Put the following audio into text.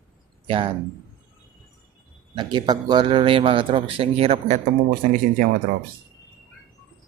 Yan. Nakipag ano na yun, mga trops. Ang hirap kaya tumubos ng lisensya, mga trops.